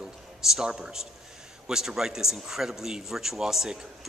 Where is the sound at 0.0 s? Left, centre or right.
Centre.